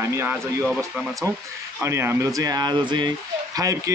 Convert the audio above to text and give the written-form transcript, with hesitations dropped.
हामी आज यो अवस्थामा छौँ। अनि हाम्रो चाहिँ आज चाहिँ 5K।